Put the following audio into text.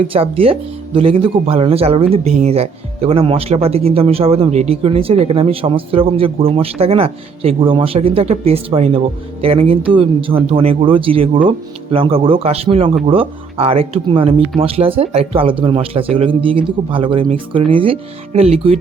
চাপ দিয়ে দিলে কিন্তু খুব ভালো না, চালগুলো কিন্তু ভেঙে যায়। তো এখানে মশলাপাতি কিন্তু আমি সব একদম রেডি করে নিয়েছি। আর এখানে আমি সমস্ত রকম যে গুঁড়ো মশলা থাকে না, সেই গুঁড়ো মশলা কিন্তু একটা পেস্ট বানিয়ে নেবো। তো এখানে কিন্তু ধনে গুঁড়ো, জিরে গুঁড়ো, লঙ্কা গুঁড়ো, কাশ্মীর লঙ্কা গুঁড়ো, আর একটু মানে মিট মশলা আছে, আর একটু আলুরদমের মশলা আছে, এগুলো কিন্তু দিয়ে কিন্তু খুব ভালো করে মিক্স করে নিয়েছি। একটা লিকুইড।